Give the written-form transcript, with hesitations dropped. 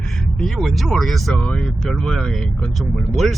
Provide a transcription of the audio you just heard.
이게 뭔지 모르겠어. 이 별 모양의 건축물. 뭘.